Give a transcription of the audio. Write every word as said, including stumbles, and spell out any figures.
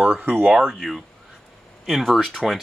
Or who are you? In verse twenty.